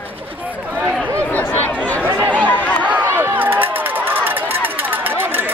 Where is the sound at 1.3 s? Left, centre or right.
Left.